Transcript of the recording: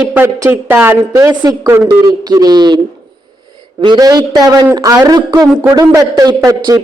பற்றித்தான் பேசிக் கொண்டிருக்கிறேன். விதைத்தவன் அறுக்கும் குடும்பத்தை பற்றி.